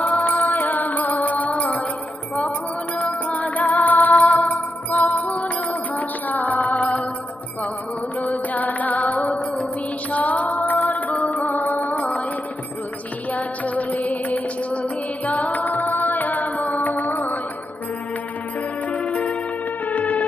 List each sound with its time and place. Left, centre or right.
0.0 s music: left
3.0 s music: left
8.3 s music: left
13.3 s music: left
19.0 s music: left
19.9 s music: left